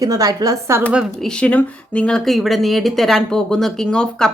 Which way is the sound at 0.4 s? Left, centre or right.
Right.